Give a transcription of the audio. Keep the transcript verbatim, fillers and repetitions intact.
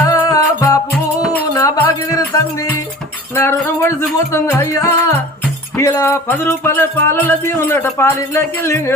బాపు నా బాగి తిరుగుతుంది, నా రుణం ఒడిసిపోతుంది అయ్యా. ఇలా పది రూపాయల పాలల దీవునట పాలిళ్ళకి.